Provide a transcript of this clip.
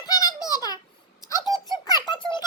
মাথায় রাখবি এটা। এই তুই চুপ কর, তোর চুল।